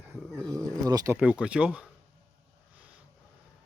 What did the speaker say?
Розтопив котел.